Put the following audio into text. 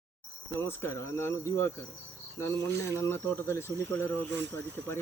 ನಮಸ್ಕಾರ, ನಾನು ದಿವಾಕರ್. ನಾನು ಮೊನ್ನೆ ನನ್ನ ತೋಟದಲ್ಲಿ ಸುಳಿಕೊಳೆ ರೋಗ ಉಂಟು, ಅದಕ್ಕೆ.